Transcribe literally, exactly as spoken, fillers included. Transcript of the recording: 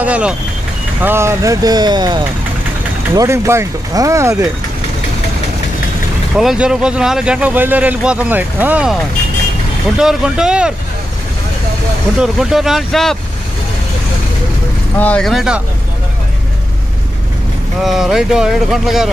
ధన్యవాదాలు. నేటి loading point అది పొలం చెరువు బస్సు నాలుగు గంటలకు బయలుదేరి వెళ్ళిపోతుంది. Guntur Guntur Guntur Guntur non stop. ఇక రైటా రైట్ ఏడు కొండల గారు.